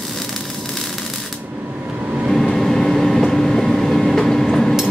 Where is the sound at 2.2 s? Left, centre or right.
Centre.